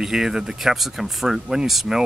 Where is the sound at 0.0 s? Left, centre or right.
Centre.